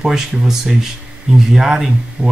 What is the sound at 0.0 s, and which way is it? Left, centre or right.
Speech, centre.